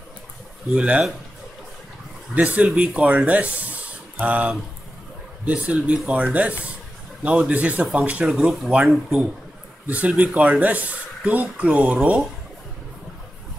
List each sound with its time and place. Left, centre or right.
0.7 s speech: centre
2.3 s speech: centre
8.3 s speech: centre
9.8 s speech: right